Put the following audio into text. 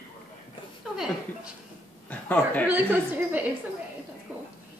Okay. Okay. Really close to your face. Okay, that's cool.